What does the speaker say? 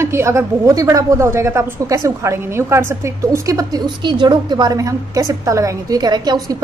कि अगर बहुत ही बड़ा पौधा हो जाएगा तो आप उसको कैसे उखाड़ेंगे, नहीं उखाड़ सकते। तो उसकी पत्ती, उसकी जड़ों के बारे में हम कैसे पता लगाएंगे? तो ये कह रहा है क्या उसकी